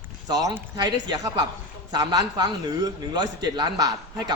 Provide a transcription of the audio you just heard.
2. ไทยได้เสียค่าปรับ 3 ล้านฟรังก์หรือ 117 ล้านบาทให้กับ